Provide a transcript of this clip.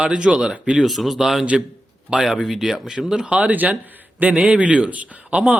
Harici olarak biliyorsunuz daha önce bayağı bir video yapmışımdır. Haricen deneyebiliyoruz. Ama